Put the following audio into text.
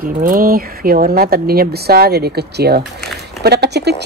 Ini Fiona tadinya besar jadi kecil. Pada kecil-kecil.